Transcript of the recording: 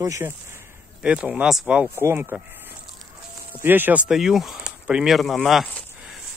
Сочи. Это у нас Волконка. Вот я сейчас стою примерно на